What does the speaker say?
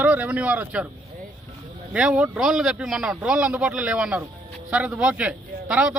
Revenue వారు వచ్చారు. మేము డ్రోన్లు తెప్పిమన్నాం, డ్రోన్లు అందుబాటులో లేవన్నారు. సరే అది ఓకే. తర్వాత.